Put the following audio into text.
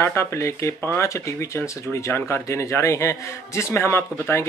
Tata play के 5 TV channel से जुड़ी जानकारी देने जा रहे हैं, जिसमें हम आपको बताएंगे।